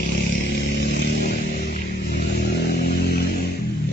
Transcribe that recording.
(no speech)